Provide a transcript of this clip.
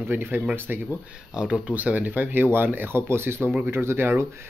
25 marks থাকিব out of 275। সেই 125 নম্বৰৰ ভিতৰত যদি আৰু।